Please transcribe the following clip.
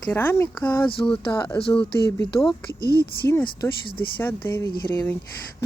Кераміка, золотий обідок і ціни 169 гривень.